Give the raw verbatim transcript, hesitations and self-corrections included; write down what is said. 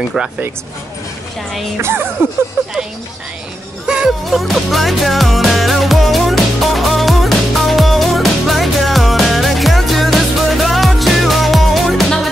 Graphics. Shame. Shame, shame. Lie down and I won't, oh, oh, I won't lie down and I can't do this without you, I won't. Number